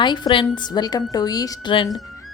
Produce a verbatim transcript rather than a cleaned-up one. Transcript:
Hi friends, welcome to East Trend.